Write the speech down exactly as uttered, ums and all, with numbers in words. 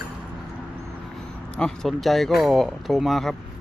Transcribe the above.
เอาสนใจก็โทรมาครับ